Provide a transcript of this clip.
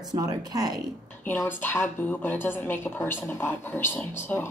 It's not okay. You know, it's taboo, but it doesn't make a person a bad person, so.